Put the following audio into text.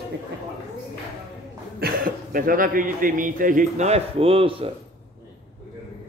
O pessoal não acredita em mim, isso é jeito, não é força.